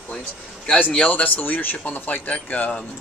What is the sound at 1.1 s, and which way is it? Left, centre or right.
Speech, left.